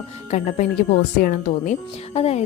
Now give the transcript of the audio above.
കണ്ടപ്പോൾ എനിക്ക് പോസ്റ്റ് ചെയ്യണം തോന്നി. അതായത്